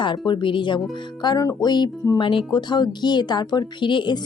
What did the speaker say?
তারপর বেরিয়ে যাব। কারণ ওই মানে কোথাও গিয়ে তারপর ফিরে এসে।